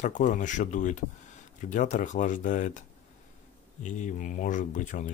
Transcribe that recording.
Такой он еще дует. Радиатор охлаждает. И может быть он